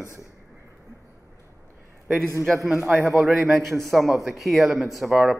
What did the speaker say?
Ladies and gentlemen, I have already mentioned some of the key elements of our